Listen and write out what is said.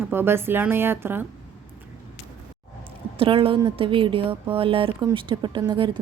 അപ്പോൾ ബസ്സിലാണ് യാത്ര. ഇത്രയുള്ളൂ ഇന്നത്തെ വീഡിയോ. അപ്പോൾ എല്ലാവർക്കും ഇഷ്ടപ്പെട്ടെന്ന് കരുതുന്നു.